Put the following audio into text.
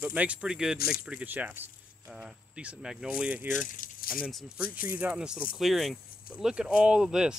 But makes pretty good shafts. Decent magnolia here, and then some fruit trees out in this little clearing. But look at all of this.